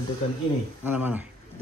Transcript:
Tentukan ini. Mana, mana?